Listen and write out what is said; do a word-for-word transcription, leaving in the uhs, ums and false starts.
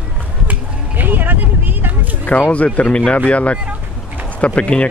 Acabamos de terminar ya la, esta pequeña.